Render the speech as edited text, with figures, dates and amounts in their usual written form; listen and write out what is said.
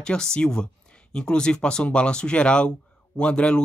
Silva. Inclusive passou no Balanço Geral, o André